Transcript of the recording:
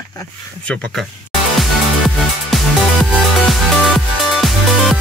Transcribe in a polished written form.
Все, пока.